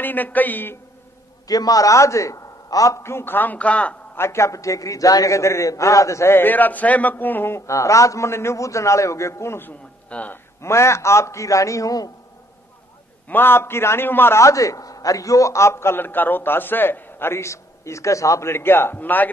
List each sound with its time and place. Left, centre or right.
0.0 s a man's voice: left
1.5 s a man's voice: left
3.0 s a man's voice: left
3.5 s a man's voice: left
4.1 s a man's voice: left
6.3 s a man's voice: left
10.0 s a man's voice: left
10.6 s a man's voice: left
13.3 s a man's voice: left
14.4 s a man's voice: left
18.5 s a man's voice: left